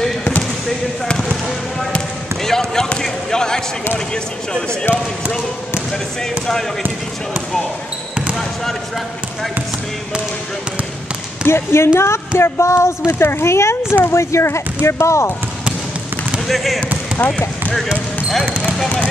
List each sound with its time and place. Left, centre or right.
2.4 s basketball bounce: centre
4.1 s speech: centre
11.4 s speech: left
16.4 s speech: centre